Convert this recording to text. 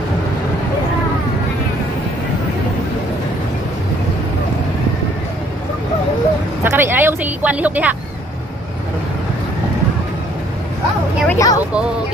Sakari, ayaw sige kuan lihok diha. Oh, here we go. Ginoo ko.